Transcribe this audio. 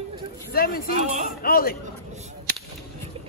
7-6. Hold it.